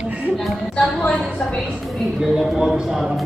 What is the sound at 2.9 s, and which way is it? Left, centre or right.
Speech, centre.